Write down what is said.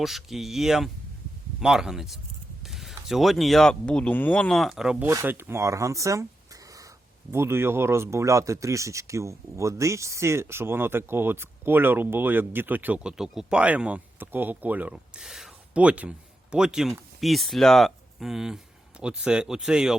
Трошки є марганець. Сьогодні я буду моно работать марганцем. Буду його розбавляти трішечки в водичці, щоб воно такого кольору було, як діточок ото купаємо, такого кольору. Потім після оцеї.